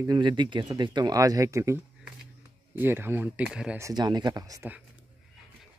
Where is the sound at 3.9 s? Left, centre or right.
Right.